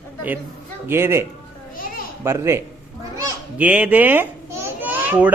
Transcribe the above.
గేదె, బర్రె, గేదె.